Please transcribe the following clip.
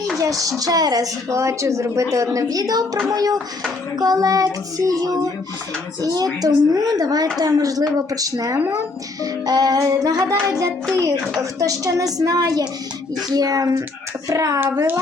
Я ще раз хочу зробити одне відео про мою колекцію. І тому давайте, можливо, почнемо. Нагадаю для тих, хто ще не знає, є правила.